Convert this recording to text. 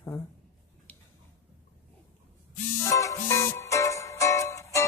Huh?